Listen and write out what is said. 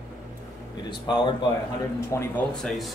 It is powered by 120 volts AC.